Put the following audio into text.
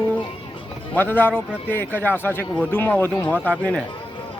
મતદારો પ્રત્યે એક જ આશા છે કે વધુમાં વધુ મત આપીને.